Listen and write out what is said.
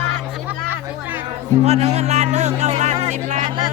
ฟ้อนเอาเงินล้านเด้อ 9 ล้าน 10 ล้านเด้